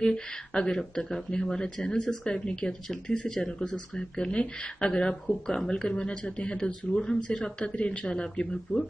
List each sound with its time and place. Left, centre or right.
0.0 s speech: centre
2.9 s speech: centre; by 8.1 s left
8.1 s speech: left